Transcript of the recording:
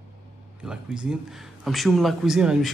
La cuisine. غنمشيو من la cuisine غنمشيو.